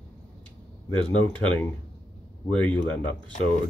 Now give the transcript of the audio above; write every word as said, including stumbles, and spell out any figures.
There's no telling where you'll end up. So.